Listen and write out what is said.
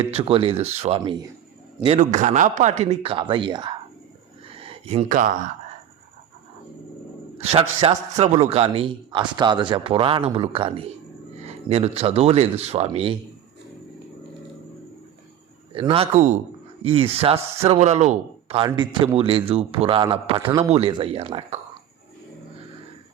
నేర్చుకోలేదు స్వామి. నేను ఘనాపాటిని కాదయ్యా. ఇంకా షట్శాస్త్రములు కానీ అష్టాదశ పురాణములు కానీ నేను చదవలేదు స్వామి. నాకు ఈ శాస్త్రములలో పాండిత్యము లేదు, పురాణ పఠనము లేదయ్యా నాకు.